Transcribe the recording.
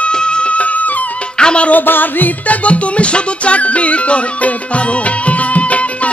আমারও বাড়িতে গো তুমি শুধু চাকরি করতে পারো।